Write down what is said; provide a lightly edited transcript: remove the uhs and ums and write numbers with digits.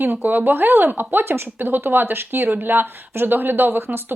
Пінкою або гелем, а потім, щоб підготувати шкіру для вже доглядових наступних.